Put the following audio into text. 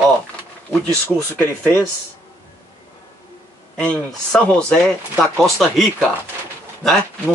Ó, o discurso que ele fez em São José da Costa Rica, né? No